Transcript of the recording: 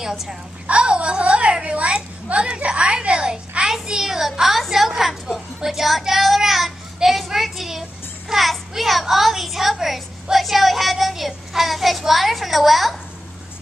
Town. Oh, well, hello everyone. Welcome to our village. I see you look all so comfortable, but don't dawdle around. There's work to do. Class, we have all these helpers. What shall we have them do? Have them fetch water from the well?